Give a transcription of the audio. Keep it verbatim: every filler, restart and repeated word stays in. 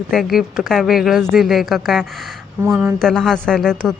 त्या गिफ्ट काय वेगळंच दिलं आहे का काय, म्हणून त्याला हसायला येत होतं.